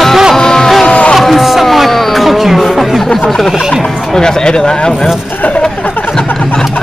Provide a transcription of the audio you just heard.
Fucking suck my cock, you fucking piece of shit. I'm gonna have to edit that out now.